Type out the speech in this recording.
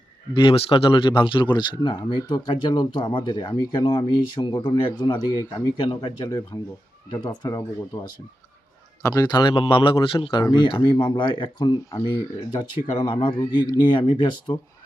BMS কার্যালয়টি ভাঙচুর করেছেন? না, আমি তো কার্যালয় তো আমাদের, আমি কেন, আমি সংগঠনের একজন আধিকারিক, আমি কেন কার্যালয়ে ভাঙবো? এটা তো আপনারা অবগত আছেন। আপনি কি থানায় মামলা করেছেন কারোর বিরুদ্ধে? আমি মামলায় এখন আমি যাচ্ছি, কারণ আমার রুগী নিয়ে আমি ব্যস্ত।